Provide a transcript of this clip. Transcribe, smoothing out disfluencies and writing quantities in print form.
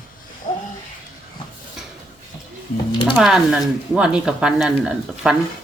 ถ้าว่าอันนั้นงวดนี้กับฟันนั่นฝัน